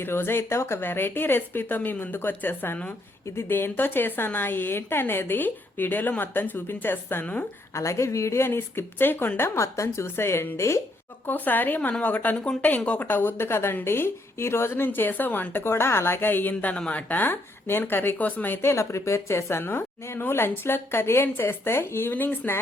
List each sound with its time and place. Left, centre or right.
0.0 s a woman's voice: left
7.8 s speech: left
9.4 s speech: left
11.3 s a woman's voice: left